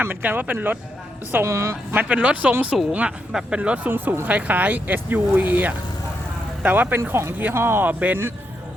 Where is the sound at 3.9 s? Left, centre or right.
Right.